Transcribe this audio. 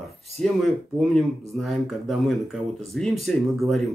Все мы помним, знаем, когда мы на кого-то злимся, и мы говорим: